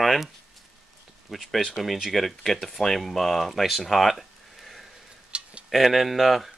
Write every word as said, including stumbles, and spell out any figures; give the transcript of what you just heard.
Which basically means you gotta get the flame uh, nice and hot. And then uh,